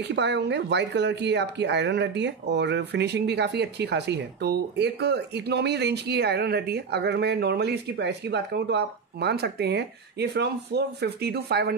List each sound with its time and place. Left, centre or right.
0.0 s speech: right